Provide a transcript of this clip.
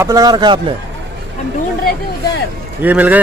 पे लगा रखा है आपने? हम ढूंढ रहे थे उधर। ये मिल गए।